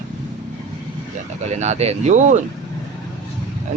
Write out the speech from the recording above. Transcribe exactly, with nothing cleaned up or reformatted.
Yan, tanggalin natin. Yun!